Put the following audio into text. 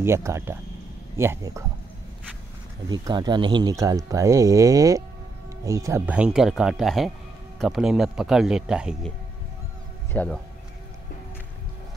यह कांटा, यह देखो, अभी कांटा नहीं निकाल पाए। ये ऐसा भयंकर कांटा है, कपड़े में पकड़ लेता है ये। चलो।